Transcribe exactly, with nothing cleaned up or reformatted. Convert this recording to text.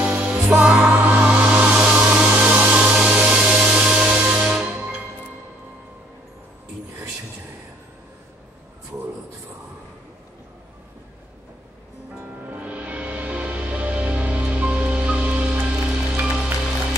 Twa. I niech się dzieje wola Twa.